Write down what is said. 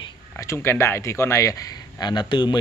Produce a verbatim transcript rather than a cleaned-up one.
À, trung kèn đại thì con này à, là từ mười.